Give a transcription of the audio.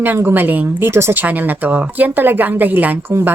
Nang gumaling dito sa channel na to. At yan talaga ang dahilan kung bakit